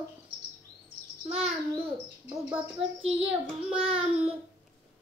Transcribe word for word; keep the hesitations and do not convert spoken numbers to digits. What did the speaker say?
Маму, Буба, маму.